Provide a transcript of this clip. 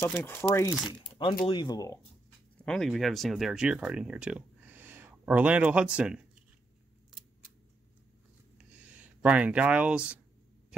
Something crazy. Unbelievable. I don't think we have a single Derek Jeter card in here, too. Orlando Hudson. Brian Giles.